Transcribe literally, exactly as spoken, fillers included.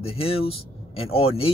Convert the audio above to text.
The hills, and all nations.